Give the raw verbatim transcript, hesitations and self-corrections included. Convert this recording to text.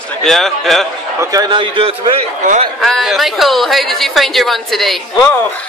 Yeah, yeah. Okay, now you do it to me. All right. Uh, Michael, how did you find your run today? Well,